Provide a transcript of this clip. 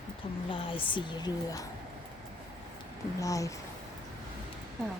ทำลายสีเรือ ทำลาย ข้าว